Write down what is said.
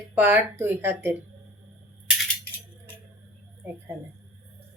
Part দুই হাতের এখানে।